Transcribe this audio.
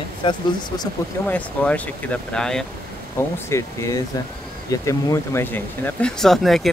Se as luzes fossem um pouquinho mais fortes aqui da praia, com certeza ia ter muito mais gente, né, pessoal? Não é que